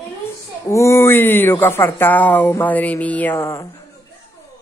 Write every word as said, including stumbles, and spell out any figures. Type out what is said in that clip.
Uy, lo que ha faltado, madre mía.